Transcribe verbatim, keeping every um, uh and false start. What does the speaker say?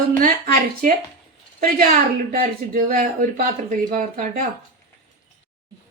ഒന്ന് അരച്ച് ഒരു ജാറിലിട്ട് അരച്ചിട്ട് ഒരു പാത്രത്തിലേക്ക് പകർത്താം കേട്ടോ.